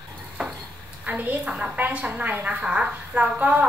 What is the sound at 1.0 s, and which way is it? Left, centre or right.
A woman's voice, right.